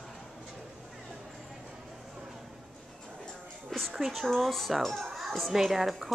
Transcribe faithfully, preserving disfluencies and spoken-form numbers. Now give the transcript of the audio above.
This creature also is made out of